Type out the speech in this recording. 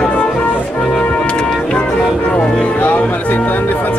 Ja, men det sitter en.